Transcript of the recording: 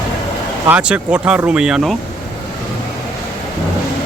આ છે કોઠાર રૂમ અહીંયાનો.